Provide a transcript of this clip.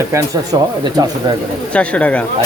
Pant shirt সহ এটা 400 টাকা করে। 400 টাকা। আর।